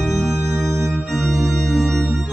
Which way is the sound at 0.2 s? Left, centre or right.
Centre.